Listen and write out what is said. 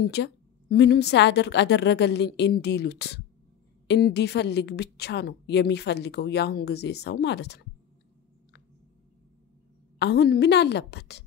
እንጃ ምንም ሳያደርግ አደረገልኝ እንዲሉት እንዲፈልግ ብቻ ነው የሚፈልገው የአሁን ጊዜ ሰው ማለት ነው። አሁን ምን አለበት?